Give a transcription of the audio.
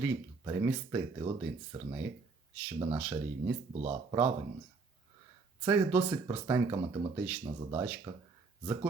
Потрібно перемістити один сірник, щоб наша рівність була правильною. Це є досить простенька математична задачка, з якою